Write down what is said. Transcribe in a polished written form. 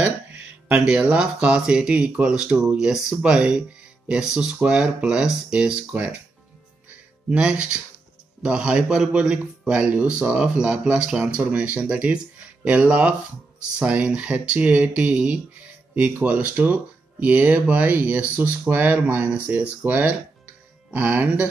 And L of cos at equals to s by s square plus a square. Next, the hyperbolic values of Laplace transformation, that is L of sin hat equals to a by s square minus a square and